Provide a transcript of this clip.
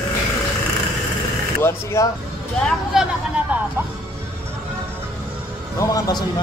Buruan sih ya. Enggak, aku gak makan apa-apa. Kamu makan bakso di mana?